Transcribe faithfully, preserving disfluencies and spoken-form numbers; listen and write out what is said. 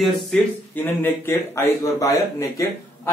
Their seeds in a naked eyes or by a naked.